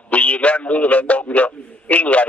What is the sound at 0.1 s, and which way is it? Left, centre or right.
A man's voice, left.